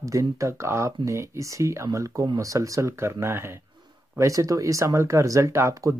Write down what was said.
दिन तक आपने इसी अमल को मुसलसल करना है। वैसे तो इस अमल का रिज़ल्ट आपको।